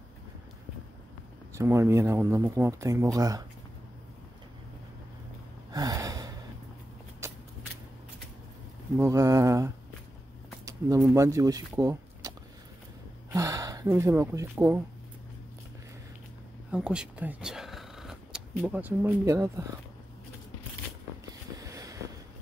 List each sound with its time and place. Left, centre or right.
1.6 s speech: centre
5.7 s gasp: centre
7.2 s a sound: centre
8.9 s speech: centre
10.6 s a sound: centre
11.0 s speech: centre
16.7 s speech: centre
21.3 s vehicle: centre